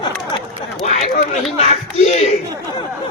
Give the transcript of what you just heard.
Wayra hinaqtin.